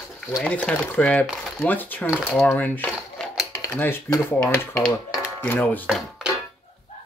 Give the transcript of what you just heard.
or any type of crab, once it turns orange, a nice beautiful orange color, you know it's done.